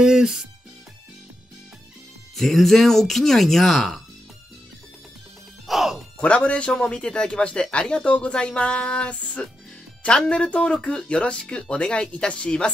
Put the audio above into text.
す。全然起きにゃいにゃ。コラボレーションも見ていただきましてありがとうございます。チャンネル登録よろしくお願いいたします。